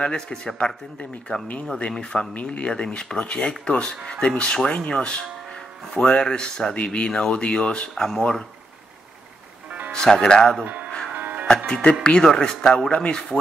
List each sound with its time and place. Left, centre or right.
0.0 s speech: centre
1.8 s speech: centre
7.9 s speech: centre
9.9 s speech: centre
10.6 s speech: right
11.1 s music: right
11.4 s music: centre
12.0 s speech: centre